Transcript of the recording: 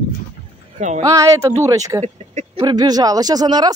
А, эта дурочка прибежала. Сейчас она раз.